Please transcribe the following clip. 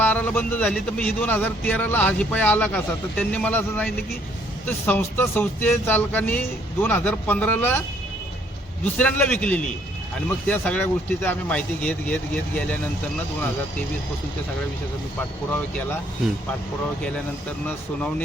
12ला बंद झाली, तर मग ही 2013ला हा शिपाई आला कसा? तर त्यांनी मला असं सांगितलं की तर संस्थे चालकांनी 2015ला दुसऱ्यांना विकलेली. आणि मग त्या सगळ्या गोष्टीचा आम्ही माहिती घेत घेत घेत गेल्यानंतर ना 2023पासून त्या सगळ्या विषयाचा मी पाठपुरावा केला. पाठपुरावा केल्यानंतर ना सुनावणी.